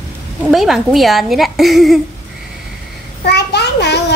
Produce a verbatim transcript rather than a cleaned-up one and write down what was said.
Bí bằng củ dền vậy đó. Và cái này.